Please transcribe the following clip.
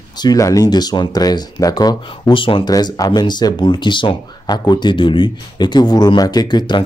Sur la ligne de 73, d'accord, où 73 amène ses boules qui sont à côté de lui et que vous remarquez que